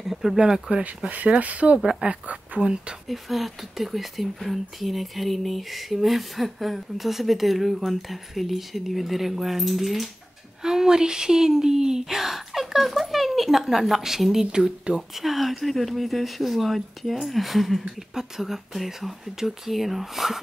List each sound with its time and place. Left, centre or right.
0.0 s a sound: centre
0.4 s speech: right
1.4 s speech: right
1.8 s speech: centre
2.0 s speech: right
2.6 s speech: right
3.1 s speech: centre
10.6 s speech: centre
15.0 s speech: centre